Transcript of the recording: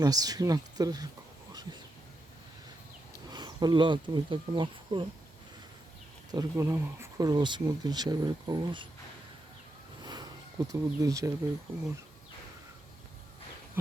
নাসরিন আক্তারের কবর। আল্লাহ, তুমি তাকে মাফ করো, তার গুনাহ মাফ করো। ওসিমউদ্দিন সাহেবের কবর, কুতুবউদ্দিন সাহেবের কবর।